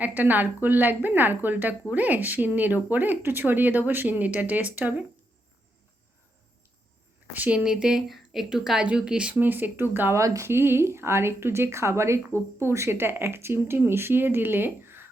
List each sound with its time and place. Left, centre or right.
0.0 s speech: right
7.3 s a woman's voice: centre
9.3 s speech: right
10.2 s speech: right